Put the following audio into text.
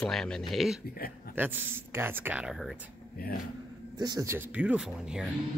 Slamming, hey? Yeah. That's gotta hurt. Yeah. This is just beautiful in here.